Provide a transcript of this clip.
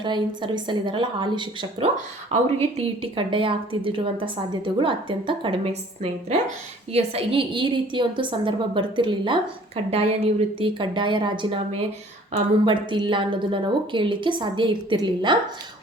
ಇನ್ ಸರ್ವಿಸಲ್ಲಿ ಇದ್ದಾರಲ್ಲ ಹಾಲಿ ಶಿಕ್ಷಕರು, ಅವರಿಗೆ TET ಕಡ್ಡಾಯ ಆಗ್ತಿದ್ದಿರುವಂಥ ಸಾಧ್ಯತೆಗಳು ಅತ್ಯಂತ ಕಡಿಮೆ ಸ್ನೇಹಿತರೆ. ಈಗ ಈ ರೀತಿಯಂತೂ ಸಂದರ್ಭ ಬರ್ತಿರಲಿಲ್ಲ. ಕಡ್ಡಾಯ ನಿವೃತ್ತಿ, ಕಡ್ಡಾಯ ರಾಜೀನಾಮೆ, ಮುಂಬಡ್ತಿ ಇಲ್ಲ ಅನ್ನೋದನ್ನು ನಾವು ಕೇಳಲಿಕ್ಕೆ ಸಾಧ್ಯ ಇರ್ತಿರಲಿಲ್ಲ.